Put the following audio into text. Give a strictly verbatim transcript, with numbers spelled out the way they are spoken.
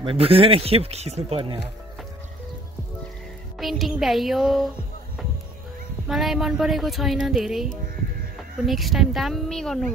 मैले बुझेन के खिच्नु पर्ने हो। पेन्टिङ भ्याइयो, मलाई मन परेको छैन धेरै। नेक्स्ट टाइम दामी गर्नु।